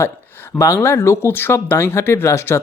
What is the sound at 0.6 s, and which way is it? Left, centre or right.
Speech, left.